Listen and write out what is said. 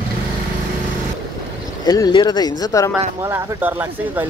यसले लिएर त हिँड्छ, तर मलाई आफै डर लाग्छ कि कहिले।